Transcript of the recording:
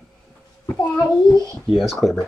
Daddy. Yes, Claire.